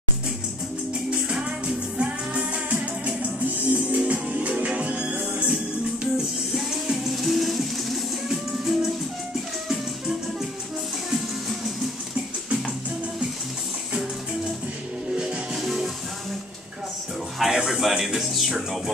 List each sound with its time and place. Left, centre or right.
1.1 s music: right
6.5 s music: centre
15.5 s music: centre
17.5 s music: centre